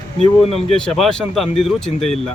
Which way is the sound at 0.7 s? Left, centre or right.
Centre.